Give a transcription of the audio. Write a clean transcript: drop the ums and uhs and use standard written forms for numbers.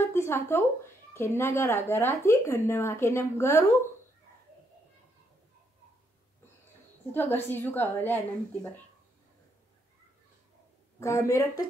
Haa ta'u, kennaa garaa garaati kan namaa kennamu, garuu situ agarsiisuu qaba malee namitti bara. Kaameeratti.